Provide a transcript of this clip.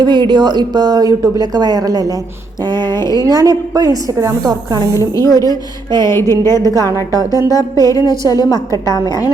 Video ഇപ്പോൾ യൂട്യൂബിലൊക്കെ വൈറലല്ലേ. ഞാനെപ്പോൾ Instagram തുറക്കുകയാണെങ്കിലും ഈ ഒരു ഇതിന്റെ ഇത് കാണാം കേട്ടോ. ഇതെന്താ പേരെന്ന് വെച്ചാൽ മക്കട്ടാമ അങ്ങനെ.